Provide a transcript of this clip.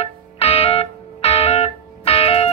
(no speech)